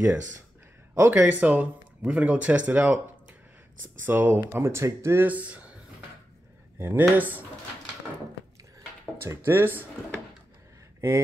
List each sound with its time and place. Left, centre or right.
0.9 s speech: right
4.0 s speech: right
4.5 s speech: right
5.2 s speech: right
6.8 s speech: right
9.2 s speech: right